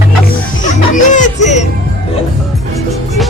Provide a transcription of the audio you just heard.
কি হয়েছে?